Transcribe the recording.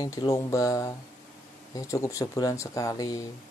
Di lomba ya cukup sebulan sekali.